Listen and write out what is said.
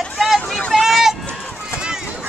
Let's go, defense!